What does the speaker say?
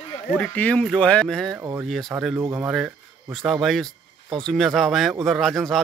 पूरी टीम जो है में है और ये सारे लोग हमारे मुश्ताक भाई, तौसीमिया साहब हैं, उधर राजन साहब।